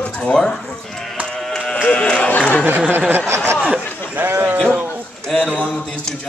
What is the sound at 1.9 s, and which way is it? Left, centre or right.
Speech, centre.